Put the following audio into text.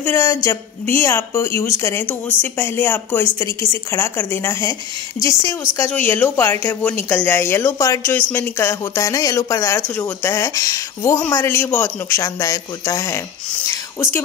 Vera जब भी आप यूज़ करें तो उससे पहले आपको इस तरीके से खड़ा कर देना है, जिससे उसका जो येलो पार्ट है वो निकल जाए। येलो पार्ट जो इसमें निकल होता है ना, येलो पदार्थ जो होता है वो हमारे लिए बहुत नुकसानदायक होता है। उसके।